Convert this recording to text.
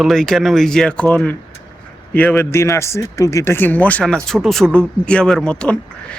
এইখানে ওই যে এখন ইয়াবের দিন আসছে, টুকিটাকি মশা না, ছোট ছোট ইয়াবের মতন।